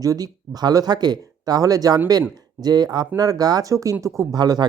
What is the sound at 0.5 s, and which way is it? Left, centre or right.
Speech, right.